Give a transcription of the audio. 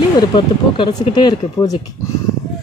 ஒரு 10 பூ கிடச்சிக்கிட்டே இருக்குது பூஜைக்கு.